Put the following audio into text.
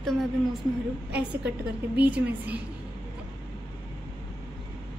तो मैं अभी मौसमी खा रही हूँ ऐसे कट करके बीच में से।